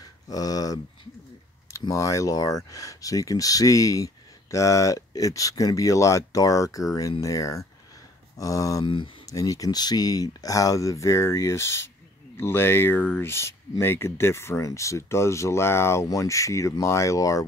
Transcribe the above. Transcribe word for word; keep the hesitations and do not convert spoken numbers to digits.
uh, Mylar. So you can see that it's gonna be a lot darker in there. Um, and you can see how the various layers make a difference. It does allow one sheet of Mylar.